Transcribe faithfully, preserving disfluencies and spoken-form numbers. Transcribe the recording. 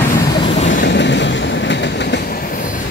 (no speech)